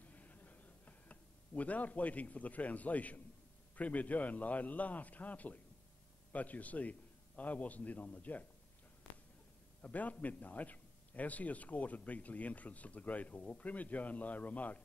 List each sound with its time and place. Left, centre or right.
0.0 s a sound: left
3.7 s speech: left
9.8 s speech: left